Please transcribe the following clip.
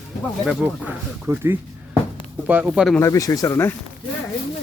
ব্যাপক ক্ষতি। উপারে মনে হয় বেশি হয়েছে না?